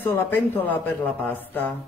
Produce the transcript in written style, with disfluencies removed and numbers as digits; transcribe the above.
La pentola per la pasta.